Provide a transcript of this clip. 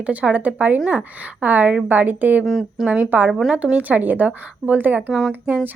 তো ছাড়াতে পারি না, আর বাড়িতে আমি পারবো না, তুমি ছাড়িয়ে দাও। বলতে কাকিমা আমাকে।